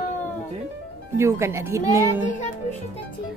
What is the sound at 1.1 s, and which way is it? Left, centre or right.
Speech, centre.